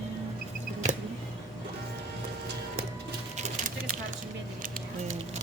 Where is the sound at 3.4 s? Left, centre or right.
Right.